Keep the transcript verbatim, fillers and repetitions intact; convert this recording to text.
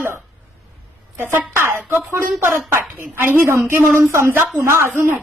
त्याचा टाळकं फोडून परत पाठवीन आणि ही धमकी म्हणून समजा. पुन्हा अजून.